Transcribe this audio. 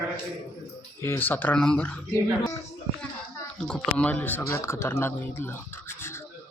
हे 17 नंबर गुफामधले सगळ्यात खतरनाक आहे इथलं.